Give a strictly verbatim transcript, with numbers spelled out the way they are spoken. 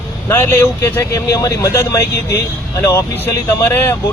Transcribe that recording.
ના, એટલે એવું કે છે કે એમની અમારી મદદ માંગી હતી અને ઓફિશિયલી તમારે.